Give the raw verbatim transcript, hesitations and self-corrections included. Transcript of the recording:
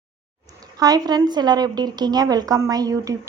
Hi friends, எல்லோரும் எப்படி இருக்கீங்க? Welcome my YouTube.